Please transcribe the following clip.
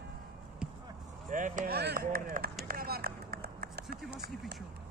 Pěkně, výborně. Co ti vlastní pičo?